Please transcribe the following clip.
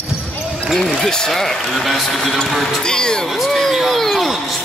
Good shot. And the basket to number 12, it's Tavion Collins.